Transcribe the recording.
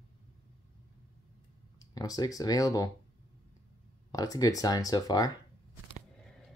No 6 available. Well, that's a good sign so far.